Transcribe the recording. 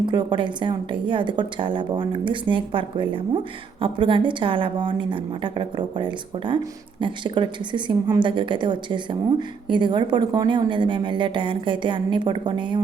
క్రోకోడైల్సే ఉంటాయి. అది కూడా చాలా బాగుంది. స్నేక్ పార్క్ వెళ్ళాము, అప్పుడు కంటే చాలా బాగుంది అనమాట అక్కడ క్రోకోడైల్స్ కూడా. నెక్స్ట్ ఇక్కడ వచ్చేసి సింహం దగ్గరికి అయితే వచ్చేసాము. ఇది కూడా పడుకోనే ఉండేది. మేము వెళ్ళే టైంకి అయితే అన్నీ పడుకొనే.